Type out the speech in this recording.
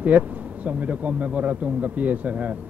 Som vi då kom med våra tunga pjäser här.